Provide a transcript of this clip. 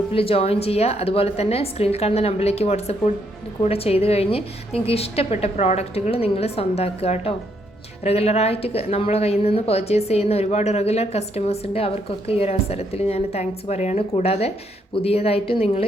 ഗ്രൂപ്പിൽ ജോയിൻ ചെയ്യുക. അതുപോലെ തന്നെ സ്ക്രീനിൽ കാണുന്ന നമ്പറിലേക്ക് വാട്സപ്പ് കൂടെ ചെയ്ത് കഴിഞ്ഞ് നിങ്ങൾക്ക് ഇഷ്ടപ്പെട്ട പ്രോഡക്റ്റുകൾ നിങ്ങൾ സ്വന്തമാക്കുക കേട്ടോ. റെഗുലറായിട്ട് നമ്മളെ കയ്യിൽ നിന്ന് പർച്ചേസ് ചെയ്യുന്ന ഒരുപാട് റെഗുലർ കസ്റ്റമേഴ്സ് ഉണ്ട്. അവർക്കൊക്കെ ഈ ഒരു അവസരത്തിൽ ഞാൻ thanks പറയാണ്. കൂടാതെ പുതിയതായിട്ട് നിങ്ങൾ